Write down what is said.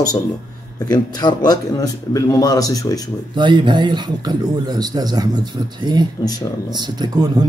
أوصل له، لكن تتحرك انه بالممارسة شوي شوي. طيب، هاي الحلقة الأولى أستاذ أحمد فتحي، إن شاء الله ستكون.